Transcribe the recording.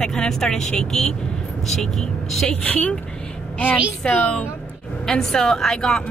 I kind of started shaking, and so I got